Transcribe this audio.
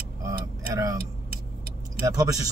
That publishes.